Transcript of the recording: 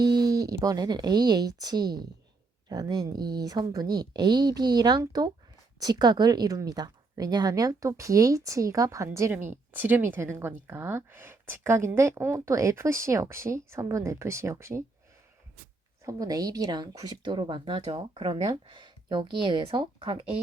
이번에는 AH라는 이 선분이 AB랑 또 직각을 이룹니다. 왜냐하면 또 BH가 반지름이 지름이 되는 거니까 직각인데 또 FC 역시 선분 FC 역시 선분 AB랑 90도로 만나죠. 그러면 여기에 의해서 각